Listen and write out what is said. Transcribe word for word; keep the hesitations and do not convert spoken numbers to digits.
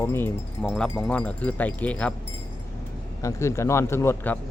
มีหมองรับหมองนอนก็คือไตเกะครับ กลางคืนก็นอนเทึงรถครับ